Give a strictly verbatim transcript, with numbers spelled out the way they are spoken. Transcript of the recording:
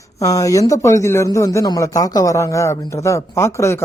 எந்த பகுதியிலேருந்து வந்து நம்மளை தாக்க வராங்க அப்படின்றத பார்க்கறதுக்காக.